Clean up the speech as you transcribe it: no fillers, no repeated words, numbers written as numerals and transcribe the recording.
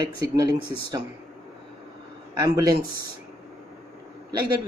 Signaling system, ambulance, like that.